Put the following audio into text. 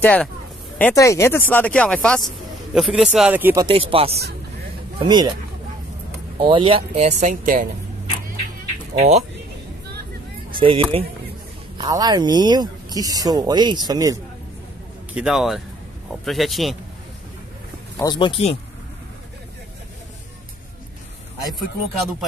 Interna. Entra aí, entra desse lado aqui, ó, mais fácil. Eu fico desse lado aqui pra ter espaço. Família, olha essa interna. Ó. Você viu, hein? Alarminho, que show. Olha isso, família. Que da hora. Ó o projetinho. Ó os banquinhos. Aí foi colocado o